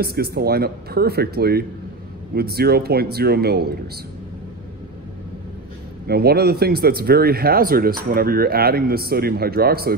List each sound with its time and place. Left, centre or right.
0.0 s speech: right
6.0 s speech: right